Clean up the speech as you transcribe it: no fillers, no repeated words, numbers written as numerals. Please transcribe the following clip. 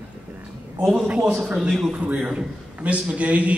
Over the course of her legal career, Ms. McGaughey